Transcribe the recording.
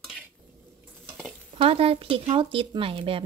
พอถ้าพริกเฮาติดไหม้แบบ